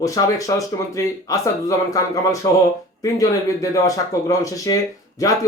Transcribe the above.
ও সাবেক স্বরাষ্ট্রমন্ত্রী আসাদুজ্জামান খান কামাল সহ তিনজনের বিরুদ্ধে দেওয়া সাক্ষ্য গ্রহণ শেষে জাতীয়।